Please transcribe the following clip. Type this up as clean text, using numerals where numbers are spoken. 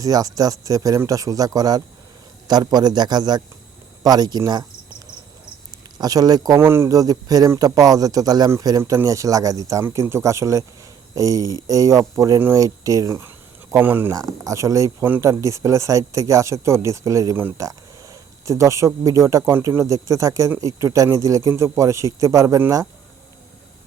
আস্তে আস্তে ফ্রেমটা সোজা করার, তারপরে দেখা যাক পারি কি না। আসলে কমন যদি ফ্রেমটা পাওয়া যেত তাহলে আমি ফ্রেমটা নিয়ে এসে লাগাই দিতাম, কিন্তু আসলে এই অপ্পো রেনো 8-এর কমন না। আসলে এই ফোনটার ডিসপ্লে সাইড থেকে আসে তো ডিসপ্লে রিমোটটা। তো দর্শক, ভিডিওটা কন্টিনিউ দেখতে থাকেন, একটু টেনে দিলে কিন্তু পরে শিখতে পারবেন না।